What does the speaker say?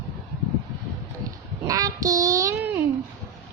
น่ากิน